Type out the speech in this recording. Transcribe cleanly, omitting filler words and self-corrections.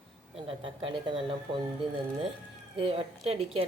കണ്ടോ, തക്കാളിയൊക്കെ നല്ല പൊന്തി നിന്ന് ഇത് ഒറ്റയടിക്ക്.